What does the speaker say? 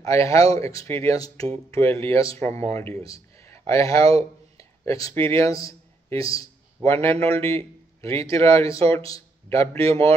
I have experienced 12 years from Maldives. I have experience is one and only Reethi Rah Resorts, W.